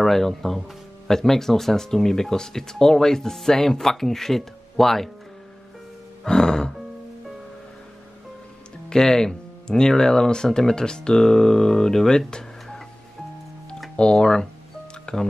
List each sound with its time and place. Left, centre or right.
0.0 s speech: centre
6.2 s music: centre
8.8 s speech: centre
13.9 s speech: centre